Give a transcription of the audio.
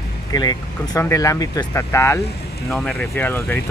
Que son del ámbito estatal, no me refiero a los delitos.